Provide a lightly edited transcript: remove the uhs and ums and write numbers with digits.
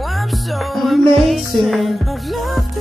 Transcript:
I'm so amazing. I've loved.